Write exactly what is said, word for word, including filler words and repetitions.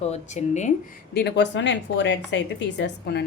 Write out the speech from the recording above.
వచ్చింది. దీనికోసం నేను ఫోర్ ఎగ్స్ అయితే తీసేసుకున్నాను.